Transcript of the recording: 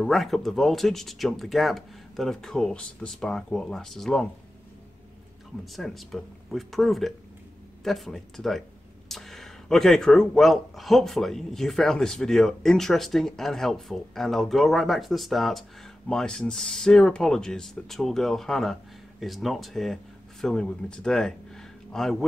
Rack up the voltage to jump the gap, then of course the spark won't last as long. Common sense, but we've proved it. Definitely today. Okay crew, well hopefully you found this video interesting and helpful, and I'll go right back to the start. My sincere apologies that Tool Girl Hannah is not here filming with me today. I